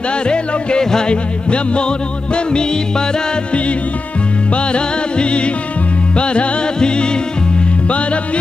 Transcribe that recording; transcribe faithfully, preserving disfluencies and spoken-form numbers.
Daré lo que hay de amor de mí para ti, para ti, para ti, para ti.